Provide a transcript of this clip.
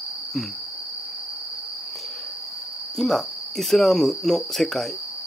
今イスラームの世界。